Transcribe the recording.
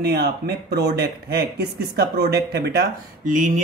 आप में प्रोडक्ट है। किस किस का प्रोडक्ट है बेटा? लीनियर।